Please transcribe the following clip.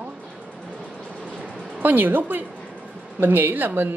Có nhiều lúc ấy, mình nghĩ là mình.